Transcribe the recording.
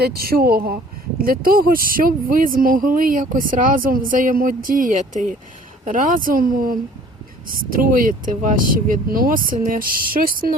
Для чого? Для того, щоб ви змогли якось разом взаємодіяти, разом строїти ваші відносини, щось.